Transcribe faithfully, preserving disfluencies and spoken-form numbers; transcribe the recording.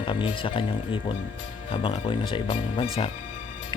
Kami sa kanyang ipon habang ako'y nasa ibang bansa.